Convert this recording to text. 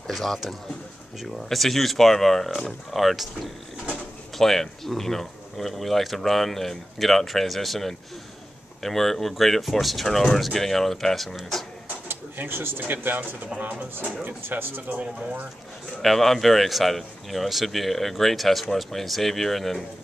As often as you are. It's a huge part of our plan. You know, we like to run and get out in transition, and we're great at forcing turnovers, getting out on the passing lanes. Anxious to get down to the Bahamas and get tested a little more? Yeah, I'm very excited. You know, it should be a great test for us playing Xavier and then